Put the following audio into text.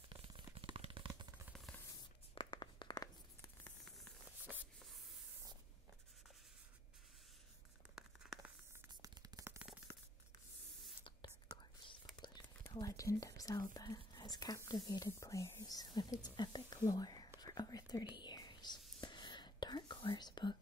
Dark Horse Publishing. The Legend of Zelda has captivated players with its epic lore for over 30 years. Dark Horse Books.